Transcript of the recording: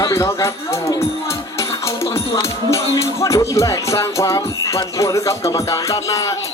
พี่น้องครับ ชุดแรกสร้างความปั่นป่วนให้กับกรรมการด้านหน้า